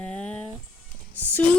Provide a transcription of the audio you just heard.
Su.